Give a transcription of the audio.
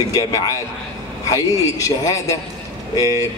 الجامعات. حقيقي شهادة.